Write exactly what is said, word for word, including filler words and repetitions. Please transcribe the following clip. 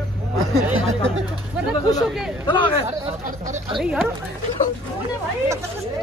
वरना खुश होके। अरे यार।